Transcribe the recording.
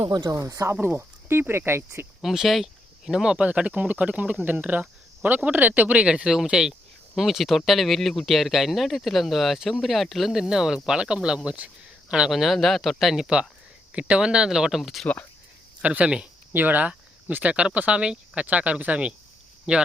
கொஞ்சம் சாப்பிடுவோம். Tea break ஆயிடுச்சு. உமிஷாய் என்னமோ அப்பா கடுக்கு முடுக்கு கடுக்கு முடுக்குன்னு தின்றுறா. உனக்கு மட்டும் ரத்த எப்படி கிடச்சிது உமிச்சாய்? உமிச்சி தொட்டாலே வெள்ளி குட்டியாக இருக்கா. என்னடி தெரியல, அந்த செம்பரி ஆட்டுலேருந்து இன்னும் அவளுக்கு பழக்கம் இல்லாமல் போச்சு. ஆனால் கொஞ்ச நேரம் தான் தொட்டா நிற்பா, கிட்ட வந்தால் அதில் ஓட்டம் பிடிச்சிருவா. கருப்புசாமி இங்கே வாடா, மிஸ்டர் கருப்பசாமி, கச்சா கருப்புசாமி இங்கே.